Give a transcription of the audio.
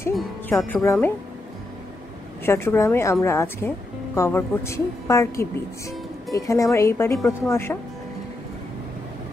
চট্টগ্রামে আমরা আজকে কভার করছি পার্কি বিচ। এখানে আমার এইবারই প্রথম আসা।